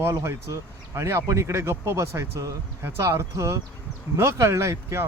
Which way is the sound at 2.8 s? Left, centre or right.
Right.